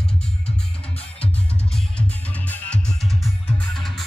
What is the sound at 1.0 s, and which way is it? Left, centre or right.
Music, centre.